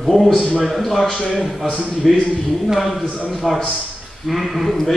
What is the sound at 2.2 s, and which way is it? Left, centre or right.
Speech, centre.